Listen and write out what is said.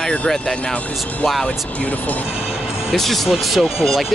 I regret that now because wow, it's beautiful. This just looks so cool.